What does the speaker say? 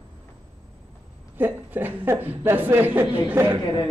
That's it. They can't get